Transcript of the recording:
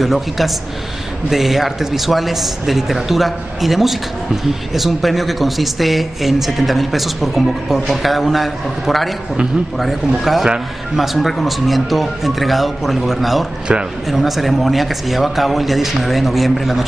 Biológicas, de artes visuales, de literatura y de música. Es un premio que consiste en 70,000 pesos por cada una, por área convocada, más un reconocimiento entregado por el gobernador en una ceremonia que se lleva a cabo el día 19 de noviembre, la noche.